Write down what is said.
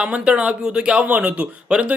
આમંત્રણ આપ્યું હતું કે આવવાનું હતું, પરંતુ